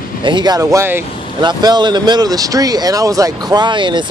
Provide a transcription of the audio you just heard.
And he got away, and I fell in the middle of the street, and I was like crying and